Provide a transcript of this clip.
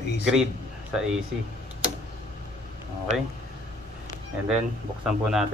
Grid sa AC. Okay. And then buksan po natin.